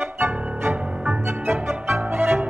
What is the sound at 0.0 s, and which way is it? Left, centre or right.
Music, right.